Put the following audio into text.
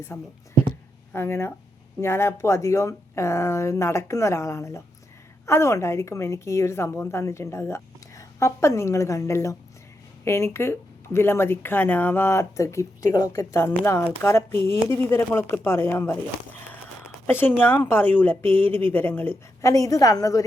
സംഭവം. അങ്ങനെ ഞാനപ്പോൾ അധികം നടക്കുന്ന ഒരാളാണല്ലോ, അതുകൊണ്ടായിരിക്കും എനിക്ക് ഈ ഒരു സംഭവം തന്നിട്ടുണ്ടാവുക. അപ്പം നിങ്ങൾ കണ്ടല്ലോ, എനിക്ക് വിലമതിക്കാനാവാത്ത ഗിഫ്റ്റുകളൊക്കെ തന്ന ആൾക്കാരെ പേര് വിവരങ്ങളൊക്കെ പറയാൻ പറയും. പക്ഷെ ഞാൻ പറയൂല പേര് വിവരങ്ങൾ, കാരണം ഇത് തന്നതൊരു.